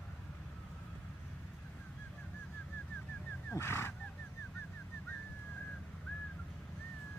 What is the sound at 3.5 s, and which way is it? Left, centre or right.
Speech, left.